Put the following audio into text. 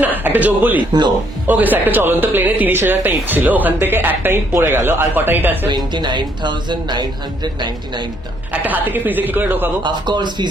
না, একটা জোক বলি? No. ওকে স্যার, একটা চলন্ত প্লেনে 30,000টা ইট ছিল, ওখান থেকে একটা ইট পড়ে গেল, আর কটা ইট আছে? 29,999টা। একটা হাতিকে ফ্রিজে কি করে ঢোকাবো? Of course.